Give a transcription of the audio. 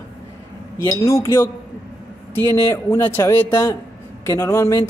Y el núcleo tiene una chaveta que normalmente